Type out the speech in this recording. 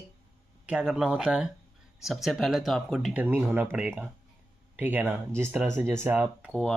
क्या करना होता है, सबसे पहले तो आपको डिटरमिन होना पड़ेगा, ठीक है ना। जिस तरह से जैसे आपको।